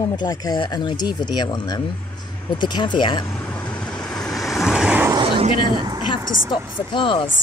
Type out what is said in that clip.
One would like an ID video on them, with the caveat I'm going to have to stop for cars.